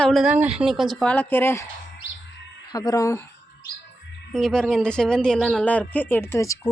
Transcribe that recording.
அவ்வளோதாங்க. இன்னைக்கு கொஞ்சம் பாலக்கீரை, அப்புறம் இங்கே பாருங்கள் இந்த செவ்வந்தி எல்லாம் நல்லா இருக்குது, எடுத்து வச்சு.